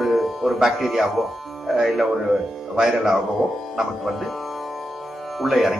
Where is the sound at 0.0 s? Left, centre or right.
Centre.